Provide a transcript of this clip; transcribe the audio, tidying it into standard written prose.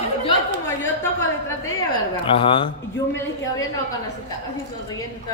Yo como yo toco detrás de ella, ¿verdad? Ajá. Yo me le quedo viendo cuando se estaba así sonriendo.